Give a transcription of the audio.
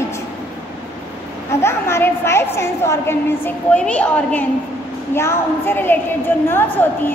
अगर हमारे 5 sense organ में से कोई भी ऑर्गन या उनसे रिलेटेड जो नर्व्स होती हैं।